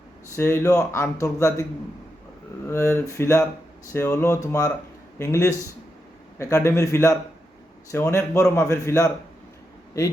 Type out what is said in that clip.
সে হইল আন্তর্জাতিক প্লেয়ার, সে হলো তোমার ইংলিশ একাডেমির প্লেয়ার, সে অনেক বড় মাপের প্লেয়ার। এই।